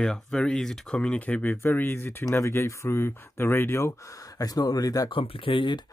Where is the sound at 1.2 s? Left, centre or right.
Left.